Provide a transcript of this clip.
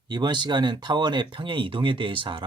이번 시간엔 타원의 평행 이동에 대해서.